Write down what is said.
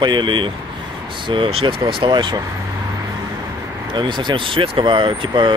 Поели с шведского стола еще. Не совсем с шведского, а типа